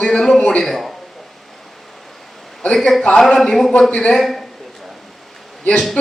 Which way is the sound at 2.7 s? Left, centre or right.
Centre.